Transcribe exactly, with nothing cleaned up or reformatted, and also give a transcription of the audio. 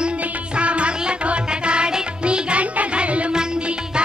సామర్ల కోట కాడే నీ గంట గల్లు మంది.